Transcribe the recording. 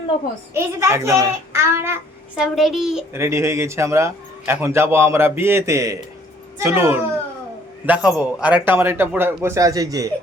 এই যে দেখে আমরা সব রেডি। রেডি হয়ে গেছি আমরা, এখন যাব আমরা বিয়েতে। চলুন দেখাবো। আর একটা আমার একটা বসে আছে যে।